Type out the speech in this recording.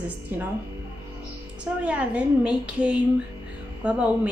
You know. So yeah, then May came, kwaba.